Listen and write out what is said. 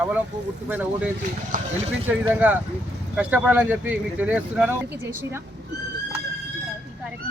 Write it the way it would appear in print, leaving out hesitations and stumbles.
కమలం పువ్వు గుర్తుపైన ఓటేసి గెలిపించే విధంగా కష్టపడాలని చెప్పి మీకు తెలియజేస్తున్నాను. అందరికీ జై శ్రీరామ్. ఈ కార్యక్రమం.